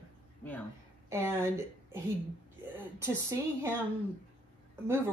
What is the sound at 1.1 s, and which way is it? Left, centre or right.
Speech, centre.